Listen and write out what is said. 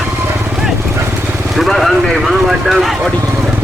சிவகங்கை மாவட்டம். ஓட்டிங்க.